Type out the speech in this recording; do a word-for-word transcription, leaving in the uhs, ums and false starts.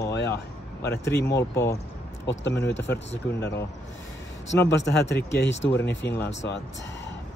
Och ja, var det tre mål på åtta minuter fyrtio sekunder och snabbaste hattricket i historien i Finland, så att.